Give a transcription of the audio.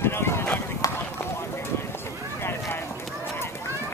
I know you did everything you wanted to, but strategize.